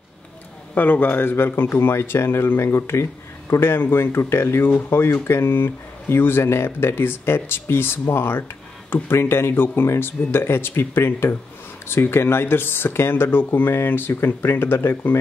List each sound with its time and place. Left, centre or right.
0.7 s speech: left